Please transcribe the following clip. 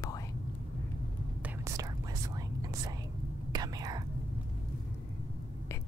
Boy. They would start whistling and saying, "Come here." It